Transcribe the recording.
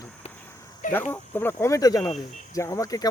দেখো তোমরা কমেন্টে জানাবে যে আমাকে কেমন।